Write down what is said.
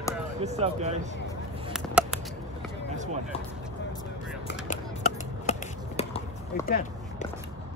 Good stuff, guys. Nice one. 8-10.